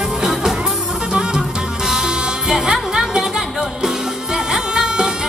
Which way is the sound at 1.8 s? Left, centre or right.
Centre.